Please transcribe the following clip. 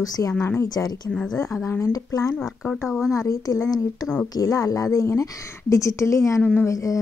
Use ചെയ്യാമെന്നാണ് വിചാരിക്കുന്നത്. അതാണ് എന്റെ പ്ലാൻ. വർക്കൗട്ട് ആവുമോ അറിയത്തില്ല, ഞാൻ ഇട്ട് നോക്കിയില്ല. അല്ലാതെ ഇങ്ങനെ ഡിജിറ്റലി ഞാനൊന്ന്.